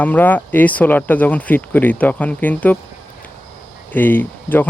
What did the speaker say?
আমরা এই সোলারটা যখন ফিট করি তখন কিন্তু এই যখন